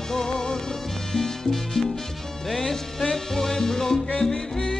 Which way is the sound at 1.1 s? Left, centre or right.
Centre.